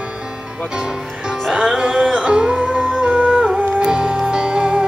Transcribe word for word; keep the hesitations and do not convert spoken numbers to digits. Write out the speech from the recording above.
あ。